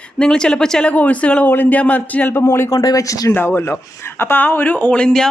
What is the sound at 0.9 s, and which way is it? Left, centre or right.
A woman's voice, left.